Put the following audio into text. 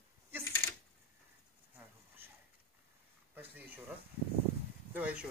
Yes. Хороший. Пошли еще раз. Давай еще.